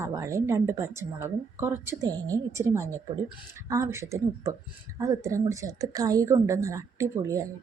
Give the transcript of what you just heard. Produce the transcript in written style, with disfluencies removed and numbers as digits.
സവാളയും 2 പച്ചമുളകും കുറച്ച് തേങ്ങയും ഇച്ചിരി മഞ്ഞൾപ്പൊടിയും ആവശ്യത്തിന് ഉപ്പ്, അത് ഇത്രയും കൂടി ചേർത്ത് കൈ കൊണ്ട് നല്ല അടിപൊളിയായിട്ട്.